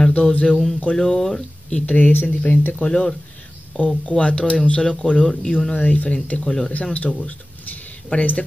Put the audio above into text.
Dos de un color y tres en diferente color, o cuatro de un solo color y uno de diferente color. Es a nuestro gusto. Para este